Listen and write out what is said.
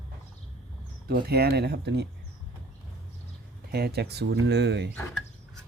ตัวแท้เลยนะครับตัวนี้ แท้จากศูนย์เลย